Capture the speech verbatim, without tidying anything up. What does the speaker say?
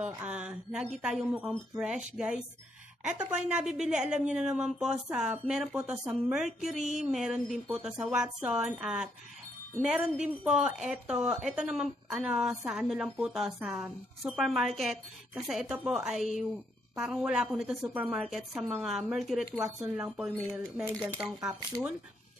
Uh, lagi tayong mukhang fresh, guys. Ito po ay nabibili, alam niyo na naman po, sa, meron po to sa Mercury, meron din po to sa Watson, at meron din po ito, ito naman, ano, sa ano lang po to, sa supermarket. Kasi ito po ay parang wala po nito supermarket, sa mga Mercury at Watson lang po may, may gantong capsule.